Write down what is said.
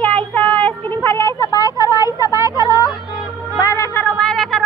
आइसा ice cream खा रही, आइसा bye करो, आइसा बाय करो, बाय बाय करो, बाय बाय करो।